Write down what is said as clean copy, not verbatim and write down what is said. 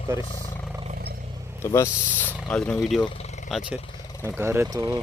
કરીશ. તો બસ આજનો વીડિયો આ છે. ઘરે તો.